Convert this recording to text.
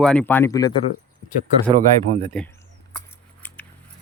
आणि पाणी पिलं तर चक्कर सर्व गायब होऊन जाते.